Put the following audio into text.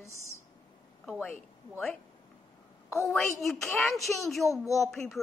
Oh wait, what? Oh wait, you can change your wallpaper.